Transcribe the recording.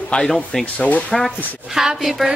I don't think so. We're practicing. Happy birthday.